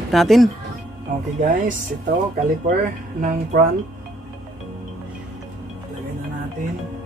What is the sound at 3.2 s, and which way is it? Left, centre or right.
Speech, right.